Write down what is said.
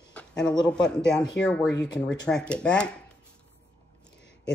And a little button down here where you can retract it back.